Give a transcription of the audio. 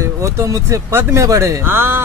वो तो मुझसे पद में बड़े.